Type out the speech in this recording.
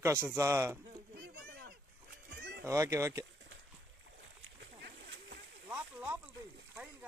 క్వశ్చన్సా? Okay okay. లోపల.